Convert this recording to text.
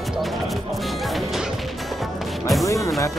I believe in the matchup.